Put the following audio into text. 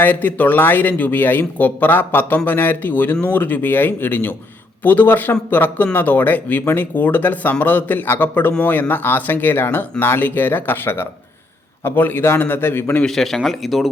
900 രൂപയായും കൊപ്ര 19,100 രൂപയായും ഇടിഞ്ഞു. പുതുവർഷം പിറക്കുന്നതോടെ വിപണി കൂടുതൽ സമ്മർദ്ദത്തിൽ അകപ്പെടുമോ എന്ന ആശങ്കയിലാണ് നാളികേര കർഷകർ. അപ്പോൾ ഇതാണ് ഇന്നത്തെ വിപണി വിശേഷങ്ങൾ. ഇതോടുകൂടി.